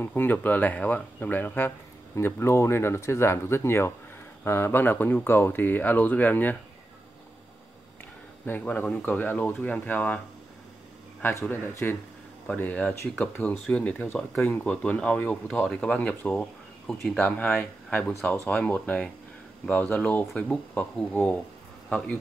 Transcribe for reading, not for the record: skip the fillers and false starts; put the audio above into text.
Không nhập là lẻ các bạn, nhập lẻ nó khác, nhập lô nên là nó sẽ giảm được rất nhiều. Bác nào có nhu cầu thì alo giúp em nhé. Đây, các bác nào có nhu cầu thì alo giúp em theo hai số điện thoại trên. Và để truy cập thường xuyên để theo dõi kênh của Tuấn Audio Phú Thọ thì các bác nhập số 0982 246 621 này vào Zalo, Facebook hoặc Google hoặc YouTube.